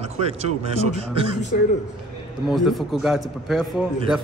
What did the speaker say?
Of quick too, man. So who would you say it is? The most difficult guy to prepare for? Yeah.